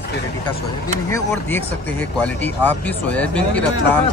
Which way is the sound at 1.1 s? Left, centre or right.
Centre.